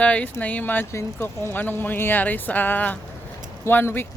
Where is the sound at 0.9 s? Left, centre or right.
Left.